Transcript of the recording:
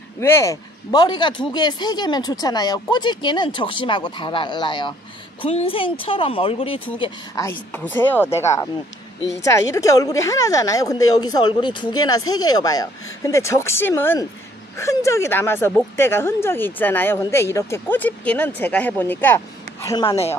왜? 머리가 두 개, 세 개면 좋잖아요. 꼬집기는 적심하고 달라요. 군생처럼 얼굴이 두 개. 아이, 보세요. 내가. 자, 이렇게 얼굴이 하나잖아요. 근데 여기서 얼굴이 두 개나 세 개여 봐요. 근데 적심은 흔적이 남아서 목대가 흔적이 있잖아요. 근데 이렇게 꼬집기는 제가 해보니까 할만해요.